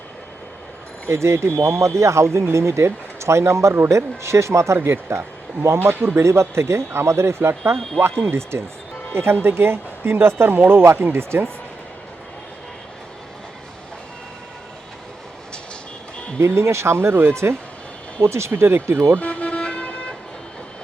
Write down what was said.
এই যে এটি মোহাম্মদিয়া হাউজিং লিমিটেড 6 নম্বর রোডের শেষ মাথার গেটটা। মোহাম্মদপুর বেড়িবাঁধ থেকে আমাদের এই ফ্ল্যাটটা ওয়াকিং ডিস্টেন্স। এখান থেকে 3 রাস্তার মোড়ও ওয়াকিং ডিস্টেন্স। বিল্ডিংয়ের সামনে রয়েছে 25 ফিটের একটি রোড।